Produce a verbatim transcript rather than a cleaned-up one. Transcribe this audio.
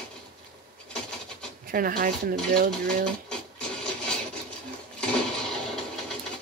Trying to hide from the village, really.